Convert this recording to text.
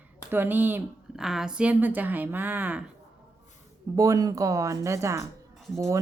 ตัวนี้เซียนเพิ่นจะให้มา บนก่อนเด้อจ้ะบน